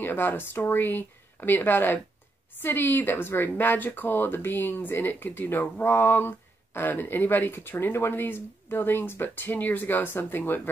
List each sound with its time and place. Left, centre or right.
0.0 s speech: left